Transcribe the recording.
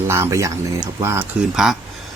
ลามไปอย่างหนึ่งครับว่าคืนพระ